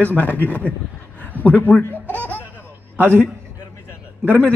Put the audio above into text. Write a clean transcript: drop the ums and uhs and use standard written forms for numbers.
में आएगी पूरी पूरी। हाँ जी, गर्मी।